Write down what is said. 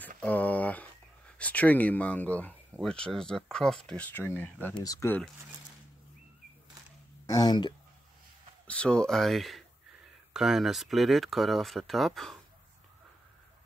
Stringy mango, which is a crufty stringy that is good. And so I kind of split it, cut off the top.